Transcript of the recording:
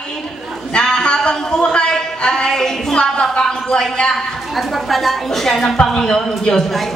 Na habang buhay ay humaba pa ang buhay niya at pagpalain siya ng Panginoon Diyos.